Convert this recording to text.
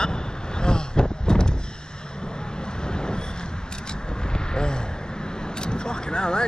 Oh. Fucking hell, that